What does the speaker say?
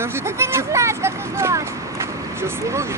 Да ты не знаешь, как играть. Сейчас урони.